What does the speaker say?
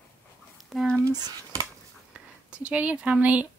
Dams. To Jodie and family.